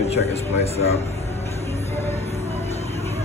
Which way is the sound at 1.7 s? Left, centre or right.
Centre.